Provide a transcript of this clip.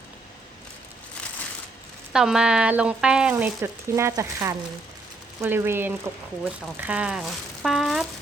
ต่อมาลงแป้งในจุดที่น่าจะคัน บริเวณกกหูสองข้างป๊าบ